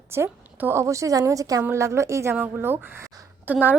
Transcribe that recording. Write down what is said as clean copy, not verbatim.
তো অবশ্যই জানিও যে কেমন লাগলো এই জামাগুলোও। তো নাড়ু।